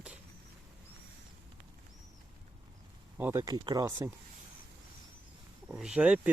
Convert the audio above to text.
Отакий красень. Вже.